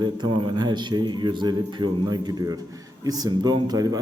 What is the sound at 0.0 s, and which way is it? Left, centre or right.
Speech, centre.